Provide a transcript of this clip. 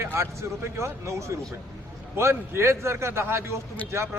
800 रुपये किंवा 900 रुपये. पण हेच जर का 10 दिवस तुम्ही ज्या